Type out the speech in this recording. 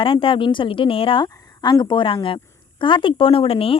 வரேன் அப்படின்னு சொல்லிட்டு நேராக அங்கே போகிறாங்க. கார்த்திக் போன உடனே.